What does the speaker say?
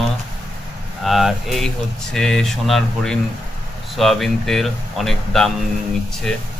আর এই হচ্ছে সোনার হরিণ সয়াবিন তেল, অনেক দাম নিচ্ছে।